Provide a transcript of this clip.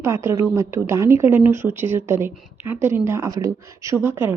ಪಾತ್ರರು ಮತ್ತು ದಾನಿಗಳನ್ನು ಸೂಚಿಸುತ್ತದೆ. ಆದ್ದರಿಂದ ಅವಳು ಶುಭಕರಳು.